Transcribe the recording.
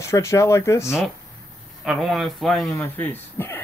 Stretched out like this? Nope. I don't want it flying in my face.